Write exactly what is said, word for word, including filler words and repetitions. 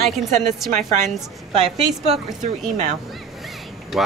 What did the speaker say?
I can send this to my friends via Facebook or through email.